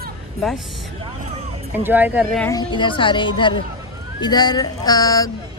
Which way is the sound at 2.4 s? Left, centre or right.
Centre.